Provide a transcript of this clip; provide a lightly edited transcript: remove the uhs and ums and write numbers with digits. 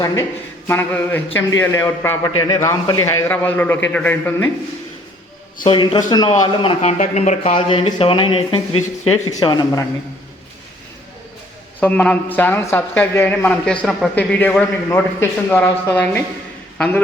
అండి. మనకు HMDA layout property అండి. రాంపల్లి, హైదరాబాద్లో లొకేటెడ్ అయి ఉంటుంది. సో ఇంట్రెస్ట్ ఉన్న వాళ్ళు మన contact number call చేయండి. 79893686 7 number అండి. సో మనం ఛానల్ సబ్స్క్రైబ్ చేయండి. మనం చేస్తున్న ప్రతి వీడియో కూడా మీకు నోటిఫికేషన్ ద్వారా వస్తుందండి. అందులో.